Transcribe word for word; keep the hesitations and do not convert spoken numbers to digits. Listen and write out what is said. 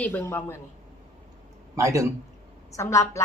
เบิ่งบ่มื้อนี้ หมายถึง สำหรับ